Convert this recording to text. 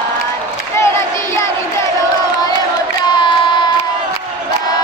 De la Chillán y te lo vamos a demostrar.